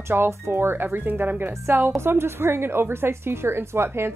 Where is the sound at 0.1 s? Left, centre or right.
Right.